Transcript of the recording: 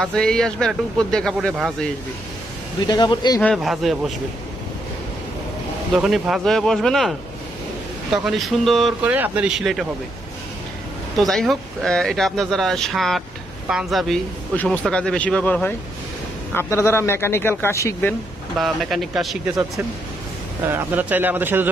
ভাঁজ হয়েই আসবে, আর একটা উপর দিয়ে কাপড়ে ভাঁজ হয়ে আসবে। দুইটা কাপড় এইভাবে ভাঁজ হয়ে বসবে। যখনই ভাঁজ হয়ে বসবে না, তখনই সুন্দর করে আপনার এই সেলাইটা হবে। তো যাই হোক, এটা আপনার যারা শার্ট, পাঞ্জাবি ওই সমস্ত কাজে বেশি ব্যবহার হয়। আপনারা যারা মেকানিক্যাল কাজ শিখবেন বা মেকানিক কাজ শিখতে চাচ্ছেন, আপনারা চাইলে আমাদের সাথে।